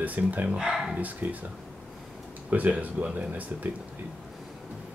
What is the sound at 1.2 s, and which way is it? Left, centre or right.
Speech, right.